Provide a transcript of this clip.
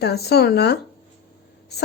Sonra.